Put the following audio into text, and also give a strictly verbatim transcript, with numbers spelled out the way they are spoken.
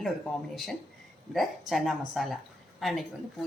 ஒரு காம்பினேஷன் இந்த சன்னா மசாலா. அன்னைக்கு வந்து.